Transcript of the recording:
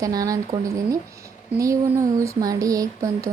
ನಾನು ಅಂದ್ಕೊಂಡಿದ್ದೀನಿ. ನೀವೂ ಯೂಸ್ ಮಾಡಿ ಹೇಗೆ ಬಂತು.